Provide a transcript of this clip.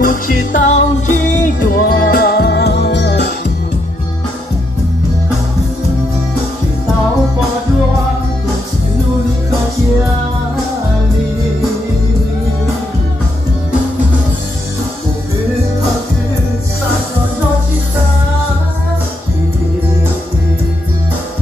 Chỉ tao chỉ đùa. Chỉ tao bỏ đùa, chỉ lưu ly có chia.